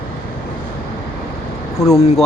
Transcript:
구름과.